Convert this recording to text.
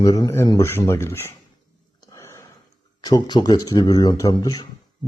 En başında gelir. Çok çok etkili bir yöntemdir.